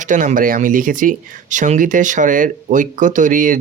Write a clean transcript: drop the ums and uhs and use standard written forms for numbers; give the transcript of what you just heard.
ষষ্ঠ নম্বরে আমি লিখেছি, সঙ্গীতের স্বরের ঐক্য তৈরির।